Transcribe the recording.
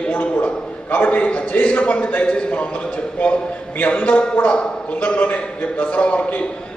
Board కూడా. కాబట్టి ఆ చేసిన పనిని దయచేసి మనం అందరం చెప్పుకోవాలి. మీ అందరూ కూడా తొందరలోనే రేపు దసరా వరకు.